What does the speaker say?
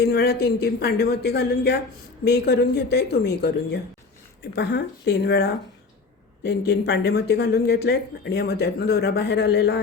3 वेळा 3-3 पांढरे मोती घालून घ्या. मी करून घेते, तुम्ही करून घ्या. हे पहा, 3 वेळा 3-3 पांढरे मोती घालून घेतलेत आणि या मोत्यातनं दोरा बाहेर आलेला.